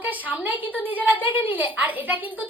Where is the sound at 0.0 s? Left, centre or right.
Right.